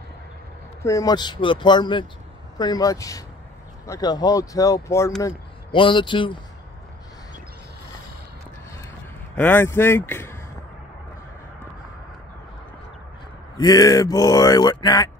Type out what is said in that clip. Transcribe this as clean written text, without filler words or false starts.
Pretty much with apartment, pretty much like a hotel apartment, one of the two. And I think, yeah, boy, whatnot.